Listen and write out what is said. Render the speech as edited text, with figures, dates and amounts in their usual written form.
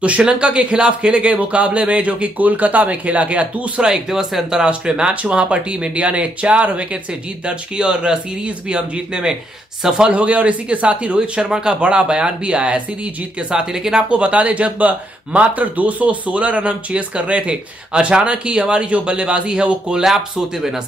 तो श्रीलंका के खिलाफ खेले गए मुकाबले में, जो कि कोलकाता में खेला गया दूसरा एक दिवसीय अंतर्राष्ट्रीय मैच, वहां पर टीम इंडिया ने 4 विकेट से जीत दर्ज की और सीरीज भी हम जीतने में सफल हो गए। और इसी के साथ ही रोहित शर्मा का बड़ा बयान भी आया है सीरीज जीत के साथ ही। लेकिन आपको बता दें, जब मात्र 216 रन हम चेस कर रहे थे, अचानक ही हमारी जो बल्लेबाजी है वो कोलैप्स होते हुए नजर।